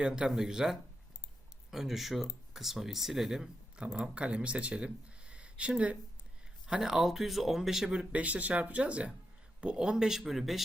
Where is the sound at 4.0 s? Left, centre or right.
Centre.